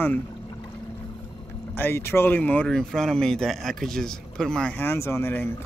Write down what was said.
A trolling motor in front of me that I could just put my hands on it and